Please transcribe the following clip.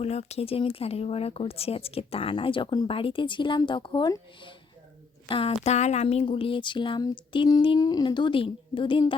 উপলক্ষে যে আমি তালের বড়া করছি আজকে তা নয়। যখন বাড়িতে ছিলাম তখন তাল আমি গুলিয়েছিলাম 3 দিন, দুদিন।